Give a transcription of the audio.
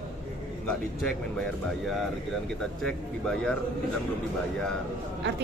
Nggak dicek, main bayar-bayar. Giliran kita cek dibayar, bilang belum dibayar.